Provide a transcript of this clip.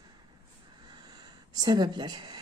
Səbəblər.